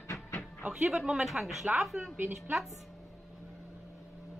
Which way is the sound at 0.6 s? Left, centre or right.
Centre.